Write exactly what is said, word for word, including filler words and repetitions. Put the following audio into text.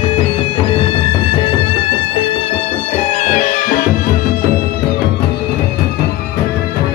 (no speech)